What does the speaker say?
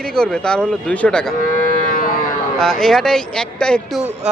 বিক্রি করবে তার হলো 200 টাকা। এই হাটে একটা একটু।